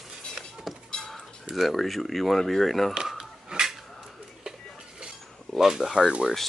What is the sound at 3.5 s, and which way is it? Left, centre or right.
Dishes, right.